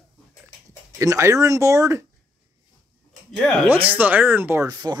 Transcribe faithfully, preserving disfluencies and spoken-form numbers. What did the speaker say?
An iron board? Yeah. What's iron... the iron board for?